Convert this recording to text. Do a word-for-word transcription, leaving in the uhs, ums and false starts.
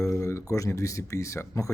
кожні двісті п'ятдесят. Ну,